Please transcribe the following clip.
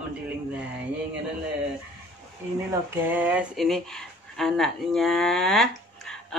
Mendiling bae ngono lho. Ini loh guys, ini anaknya.